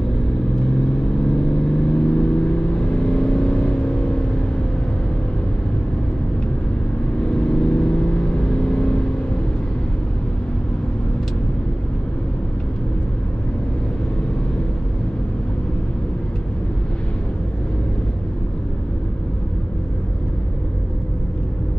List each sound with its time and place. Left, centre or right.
1.2 s vehicle: centre
7.2 s vehicle: centre